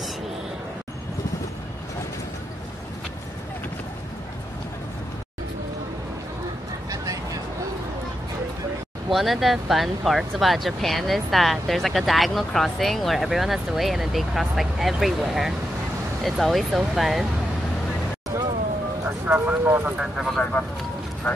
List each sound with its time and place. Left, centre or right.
9.1 s speech: centre
18.3 s vehicle: right
19.2 s speech: right
20.0 s speech: centre